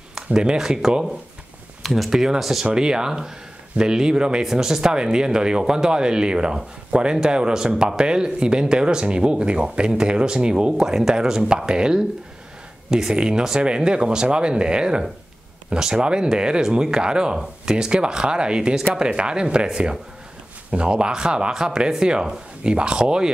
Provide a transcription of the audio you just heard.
de México y nos pidió una asesoría del libro. Me dice, no se está vendiendo. Digo, ¿cuánto vale el libro? 40 euros en papel y 20 euros en ebook. Digo, 20 euros en ebook, 40 euros en papel. Dice, y no se vende, ¿cómo se va a vender? No se va a vender, es muy caro. Tienes que bajar ahí, tienes que apretar en precio. No, baja, baja precio. Y bajó y